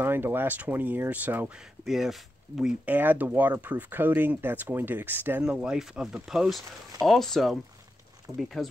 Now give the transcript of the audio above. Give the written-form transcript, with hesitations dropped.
To last 20 years, so if we add the waterproof coating, that's going to extend the life of the post. Also, because